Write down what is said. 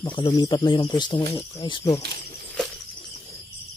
Baka lumipat na yun ang pwesto mga ka-explore.